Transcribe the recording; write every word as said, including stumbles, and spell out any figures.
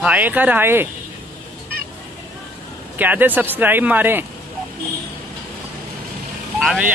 हाय कर हाय, क्या दे सब्सक्राइब मारे। अभी।